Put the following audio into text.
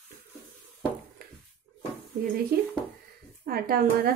ये देखिए आटा हमारा।